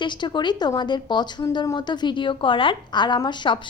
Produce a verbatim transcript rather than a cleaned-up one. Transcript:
চেষ্টা করি তোমাদের পছন্দের মতো ভিডিও করার। আর আমার সব।